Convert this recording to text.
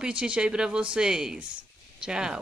Apetite aí pra vocês. Tchau.